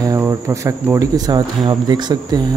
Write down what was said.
और perfect body के साथ हैं, आप देख सकते हैं।